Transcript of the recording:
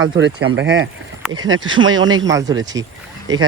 মাছ ধরেছি আমরা, হ্যাঁ, এখানে একটা সময় অনেক মাছ ধরেছি। এখানে।